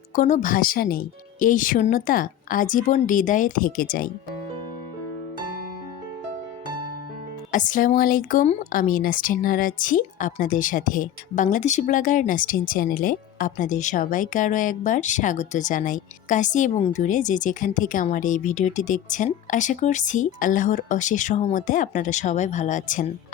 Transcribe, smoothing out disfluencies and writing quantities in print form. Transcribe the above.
কোনো ভাষা নেই। এই শূন্যতা আজীবন হৃদয়ে থেকে যায়। আসসালামু আলাইকুম, আমি নাসরিন আছি আপনাদের সাথে। বাংলাদেশি ব্লগার নাসরিন চ্যানেলে আপনাদের সবাইকে আরও একবার স্বাগত জানাই। কাছে এবং দূরে যে যেখান থেকে আমার এই ভিডিওটি দেখছেন, আশা করছি আল্লাহর অশেষ রহমতে আপনারা সবাই ভালো আছেন।